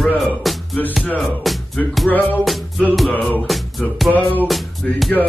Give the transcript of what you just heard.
Row, the so, the grow, the low, the bow, the yo.